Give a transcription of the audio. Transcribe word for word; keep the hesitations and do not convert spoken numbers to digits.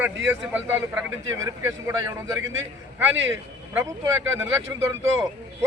DSC ఫలితాలు ప్రకటించి verification కూడా ఇవ్వడం జరిగింది. కానీ ప్రభుత్వం యొక్క నిర్లక్ష్యం ధోరణితో.